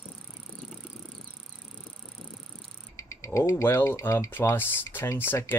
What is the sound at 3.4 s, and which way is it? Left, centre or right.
Speech, left.